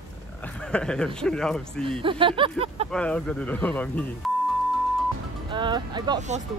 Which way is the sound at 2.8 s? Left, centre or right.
Centre.